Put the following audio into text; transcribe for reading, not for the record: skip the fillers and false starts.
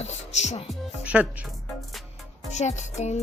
Ostrzec. Przed czym? Przed tym,